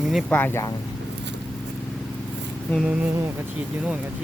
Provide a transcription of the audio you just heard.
มีในป่ายาง นู่นนู่นนู่นเขาฉีดอยู่นู่นเขาฉีด